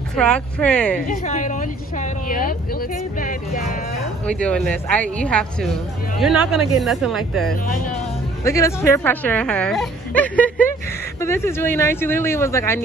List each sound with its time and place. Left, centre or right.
0.1 s speech: centre
1.0 s a woman's voice: left
4.3 s speech: centre